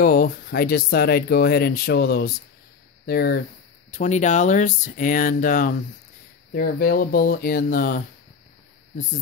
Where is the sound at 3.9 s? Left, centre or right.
Left.